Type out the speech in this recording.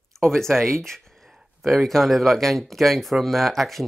Of its age. Very kind of like going from action